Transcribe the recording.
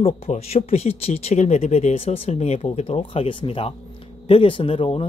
로프 슈프 히치 체결 매듭에 대해서 설명해 보도록 하겠습니다. 벽에서 내려오는